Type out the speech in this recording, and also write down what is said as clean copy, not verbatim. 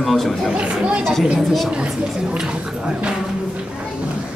猫熊很可爱。姐姐，你看这小猴子，这个猴子好可爱哦。